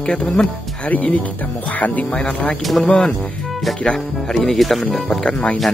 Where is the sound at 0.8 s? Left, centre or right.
Left.